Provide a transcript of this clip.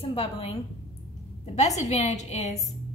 Some bubbling. The best advantage is